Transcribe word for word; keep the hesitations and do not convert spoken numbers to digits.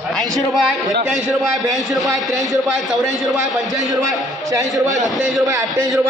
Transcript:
ऐंशी रुपये, एक्क्याऐंशी रुपये, ब्याऐंशी रुपये, त्र्याऐंशी रुपये, चौऱ्याऐंशी रुपये, पंच्याऐंशी रुपये, शहाऐंशी रुपये, सत्याऐंशी रुपये, अठ्ठ्याऐंशी रुपये.